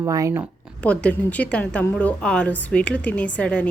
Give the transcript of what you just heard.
వాయనం. పొద్దున్నుంచి తన తమ్ముడు 6 స్వీట్లు తినేశాడని.